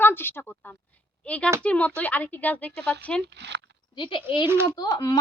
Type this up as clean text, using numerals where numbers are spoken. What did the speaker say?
চেষ্টা করতাম। এই গাছটির মতোই আরেকটি গাছ দেখতে পাচ্ছেন, যেটা এর মতো।